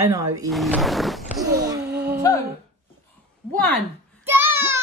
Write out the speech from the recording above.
I know is 2, 1. Go!